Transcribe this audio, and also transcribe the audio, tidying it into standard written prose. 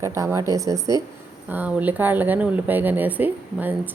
టమాటా వేసేసి ఉల్లికాడలు కానీ ఉల్లిపాయ కానీ వేసి మంచి.